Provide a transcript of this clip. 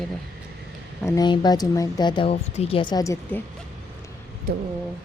અને અહીં બાજુમાં એક દાદા ઓફ થઈ ગયા છે આજે જ તે. તો.